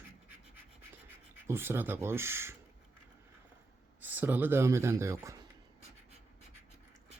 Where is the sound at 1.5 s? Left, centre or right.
Centre.